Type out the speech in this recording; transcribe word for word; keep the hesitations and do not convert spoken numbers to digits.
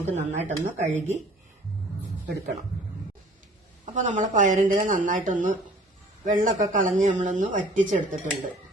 നമുക്ക് നന്നായിട്ടൊന്ന് കഴുകി എടുക്കണം. അപ്പോൾ നമ്മളെ പയറിന്റെ നന്നായിട്ടൊന്ന് വെള്ളമൊക്കെ കളഞ്ഞ് നമ്മളൊന്ന് വറ്റിച്ചെടുത്തിട്ടുണ്ട്.